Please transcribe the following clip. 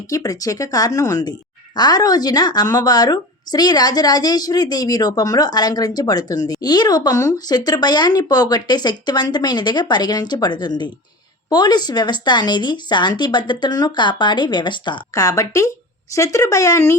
ప్రత్యేక కారణం ఉంది. ఆ రోజున అమ్మవారు శ్రీ రాజరాజేశ్వరి దేవి రూపంలో అలంకరించబడుతుంది. ఈ రూపము శత్రుభయాన్ని పోగొట్టే శక్తివంతమైనదిగా పరిగణించబడుతుంది. పోలీస్ వ్యవస్థ అనేది శాంతి భద్రతలను కాపాడే వ్యవస్థ. కాబట్టి శత్రు భయాన్ని